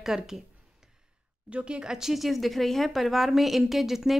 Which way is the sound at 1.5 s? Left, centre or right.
Right.